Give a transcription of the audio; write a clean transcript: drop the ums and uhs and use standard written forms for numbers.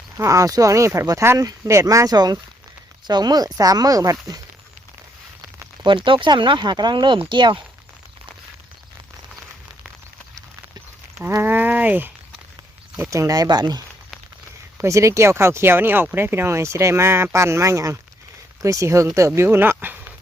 เฮาเอาช่วงนี้ผัดบ่ทัน แดดมาสองมื้อสามมื้อผัดฝนตกซ้ำเนาะ หากำลังเริ่มเกี่ยว อ้าย เฮ็ดจั่งใดบาดนี้ เพื่อสิได้เกี่ยวข้าวเขียวนี่ออกพุ้นได้พี่น้องเอ้ย สิได้มาปั่นมาหยัง คือสิเหิงเติบอยู่เนาะ